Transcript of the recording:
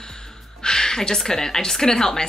I just couldn't help myself.